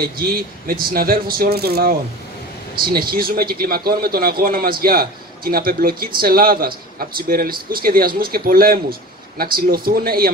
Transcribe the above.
Αλληλεγγύη με τη συναδέλφωση όλων των λαών. Συνεχίζουμε και κλιμακώνουμε τον αγώνα μας για την απεμπλοκή της Ελλάδας από τους ιμπεριαλιστικούς σχεδιασμούς και πολέμους, να ξυλωθούν οι